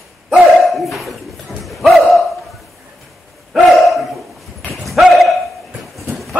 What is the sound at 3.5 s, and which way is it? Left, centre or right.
Dog, centre.